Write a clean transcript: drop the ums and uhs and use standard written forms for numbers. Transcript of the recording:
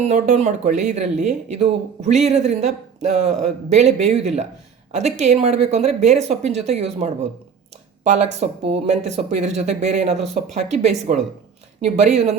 Note down ಮಾಡ್ಕೊಳ್ಳಿ. ಇದರಲ್ಲಿ ಇದು ಹುಳಿ ಇರೋದ್ರಿಂದ ಬೇಳೆ ಬೇಯುವುದಿಲ್ಲ. ಅದಕ್ಕೆ ಏನು ಮಾಡಬೇಕು ಅಂದರೆ ಬೇರೆ ಸೊಪ್ಪಿನ ಜೊತೆಗೆ ಯೂಸ್ ಮಾಡ್ಬೋದು. ಪಾಲಕ್ ಸೊಪ್ಪು, ಮೆಂತ್ಯ ಸೊಪ್ಪು, ಇದ್ರ ಜೊತೆಗೆ ಬೇರೆ ಏನಾದರೂ ಸೊಪ್ಪು ಹಾಕಿ ಬೇಯಿಸ್ಕೊಳ್ಳೋದು. ನೀವು ಬರೀ ಇದನ್ನು.